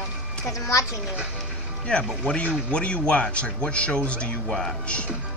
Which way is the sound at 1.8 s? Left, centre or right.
Left.